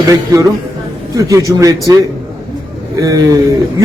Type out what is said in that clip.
Bekliyorum. Türkiye Cumhuriyeti.